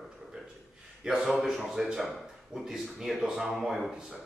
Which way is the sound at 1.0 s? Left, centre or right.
Centre.